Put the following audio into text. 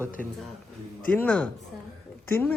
ತಿನ್ನು ತಿನ್ನು ತಿನ್ನು.